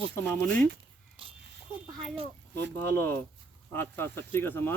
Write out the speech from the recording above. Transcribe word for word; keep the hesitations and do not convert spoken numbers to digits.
অবস্থা মামনি? খুব ভালো। খুব ভালো। আচ্ছা আচ্ছা, ঠিক আছে মা।